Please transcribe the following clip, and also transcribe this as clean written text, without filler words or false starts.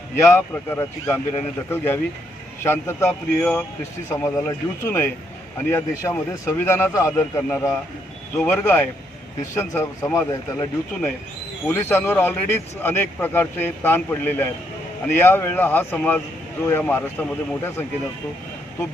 या प्रकाराची गांभीर्याने दखल घ्यावी. शांतताप्रिय ख्रिस्ती समाजाला डिवचू नये आणि या देशामध्ये संविधानाचा आदर करणारा जो वर्ग आहे, ख्रिश्चन समाज आहे, त्याला डिवचू नये. पोलिसांवर ऑलरेडीच अनेक प्रकारचे ताण पडलेले आहेत आणि या वेळेला हा समाज जो या महाराष्ट्रामध्ये मोठ्या संख्येने असतो तो.